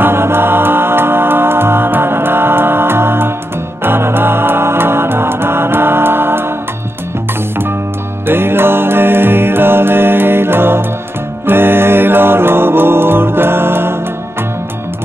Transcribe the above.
لیلا لیلا لیلا لیلا رو بردن.